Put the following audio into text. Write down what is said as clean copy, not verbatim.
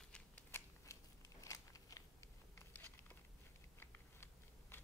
(no speech)